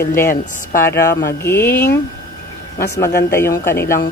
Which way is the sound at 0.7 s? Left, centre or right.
Centre.